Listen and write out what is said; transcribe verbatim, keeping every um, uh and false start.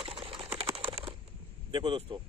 देखो दोस्तों।